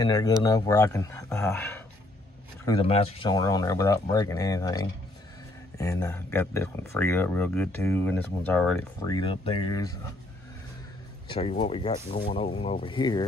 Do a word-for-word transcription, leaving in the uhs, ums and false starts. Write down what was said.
In there good enough where I can uh, screw the master cylinder on there without breaking anything. And uh, got this one freed up real good too, and this one's already freed up there. So show you what we got going on over here.